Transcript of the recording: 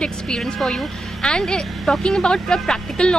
Experience for you. And talking about the practical